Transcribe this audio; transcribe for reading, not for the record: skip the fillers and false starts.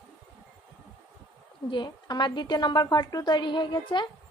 যে আমার দ্বিতীয় নম্বর ঘরটিও তৈরি হয়ে গেছে।